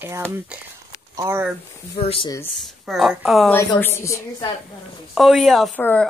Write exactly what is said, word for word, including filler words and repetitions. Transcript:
Um, our versus for Uh, uh, Lego versus. minifigures that, that are Oh yeah, for.